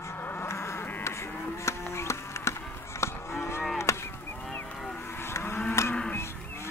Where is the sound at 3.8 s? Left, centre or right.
Left.